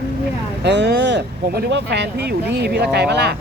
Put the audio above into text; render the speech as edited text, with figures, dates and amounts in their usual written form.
เออ ผมก็นึกว่าแฟนพี่อยู่นี่พี่เข้าใจปะล่ะ